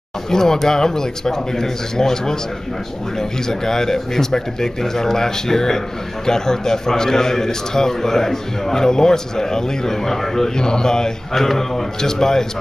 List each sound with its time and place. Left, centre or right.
0.3 s a man's voice: centre
10.5 s mantra: left
11.4 s a man's voice: centre